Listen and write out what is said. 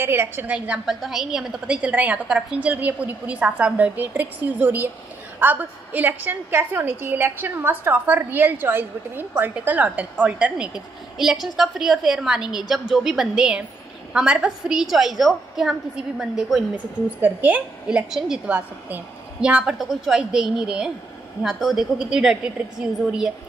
Election का example तो है ही नहीं, हमें तो पता ही चल रहा है यहाँ तो करप्शन चल रही है पूरी पूरी, साफ साफ dirty tricks use हो रही है। अब इलेक्शन कैसे होने चाहिए? Election must offer real choice between political alternative. Election कब फ्री और फेयर मानेंगे? जब जो भी बंदे हैं हमारे पास फ्री चॉइस हो कि हम किसी भी बंदे को इनमें से चूज़ करके इलेक्शन जितवा सकते हैं। यहाँ पर तो कोई चॉइस दे ही नहीं रहे हैं, यहाँ तो देखो कितनी dirty tricks use हो रही है।